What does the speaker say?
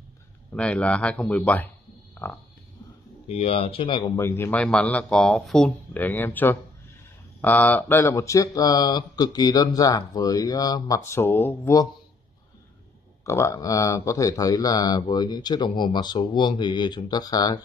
Cái này là 2017. Đó. Thì chiếc này của mình thì may mắn là có full để anh em chơi. Đây là một chiếc cực kỳ đơn giản với mặt số vuông. Các bạn có thể thấy là với những chiếc đồng hồ mặt số vuông thì chúng ta khá.